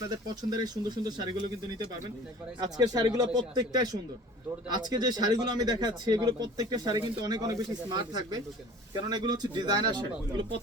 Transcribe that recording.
আপনাদের পছন্দের এই সুন্দর সুন্দর শাড়িগুলো কিন্তু নিতে পারবেন। আজকের শাড়িগুলো প্রত্যেকটাই সুন্দর। আজকে যে শাড়িগুলো আমি দেখাচ্ছি এগুলো প্রত্যেকটা শাড়ি কিন্তু অনেক অনেক বেশি স্মার্ট থাকবে, কেননা এগুলো হচ্ছে ডিজাইনার শাড়ি। এগুলো।